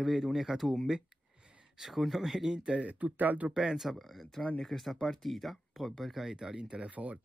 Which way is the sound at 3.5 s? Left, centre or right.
Right.